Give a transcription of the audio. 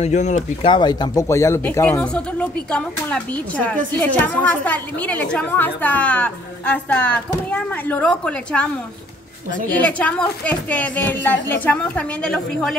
Yo no lo picaba y tampoco allá lo picaban. Es que nosotros lo picamos con la bicha. Y le echamos hasta, mire, le echamos hasta, ¿cómo se llama? Loroco le echamos. Y le echamos, le echamos también de los frijoles.